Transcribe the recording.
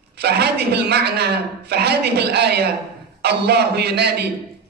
Fahadhil ma'na, fahadhil ayah, Allahu yunadi.